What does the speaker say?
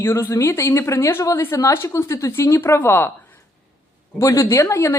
Розумієте, і не принижувалися наші конституційні права. Бо людина є.